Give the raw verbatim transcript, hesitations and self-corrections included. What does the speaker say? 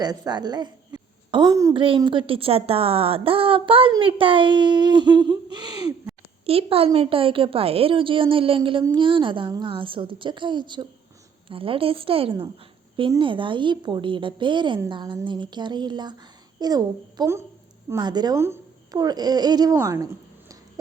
രസമല്ലേ? ഓം ഗ്രീം കുട്ടിച്ചാത്ത, ദാ പാൽമിഠായി. ഈ പാൽമിഠായിക്ക് പഴയ രുചിയൊന്നും ഇല്ലെങ്കിലും ഞാനതങ്ങ് ആസ്വദിച്ച് കഴിച്ചു. നല്ല ടേസ്റ്റായിരുന്നു. പിന്നെ ഇതാ ഈ പൊടിയുടെ പേരെന്താണെന്ന് എനിക്കറിയില്ല. ഇത് ഉപ്പും മധുരവും എരിവുമാണ്.